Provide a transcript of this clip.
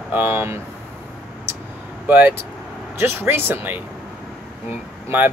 But just recently, my